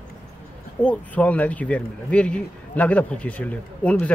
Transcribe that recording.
O sual nədir ki, vermirlər? Vergi nə qədər pul keçirilir? Onu bizə.